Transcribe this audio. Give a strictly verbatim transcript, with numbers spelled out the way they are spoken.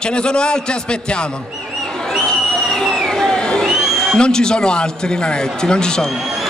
Ce ne sono altri, aspettiamo. Non ci sono altri nanetti, non ci sono.